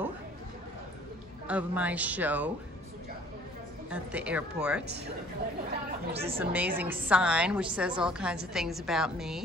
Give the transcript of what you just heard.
Of my show at the airport. There's this amazing sign which says all kinds of things about me.